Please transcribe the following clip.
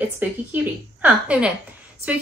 It's Spooky Cutie. Huh, who knew? Spooky.